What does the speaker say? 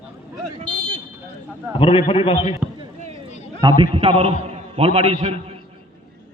আবারও রেফারির বাসে তার দিক থেকে আবারও বল বাড়িয়েছেন।